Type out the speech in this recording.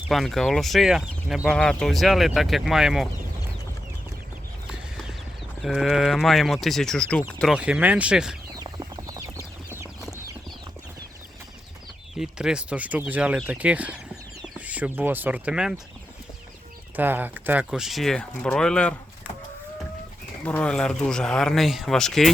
Панка голошия небагато взяли, так як маємо 1000 штук трохи менших. І 300 штук взяли таких, щоб був асортимент. Так, також є бройлер. Бройлер дуже гарний, важкий.